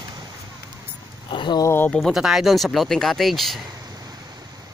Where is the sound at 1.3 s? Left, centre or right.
Left.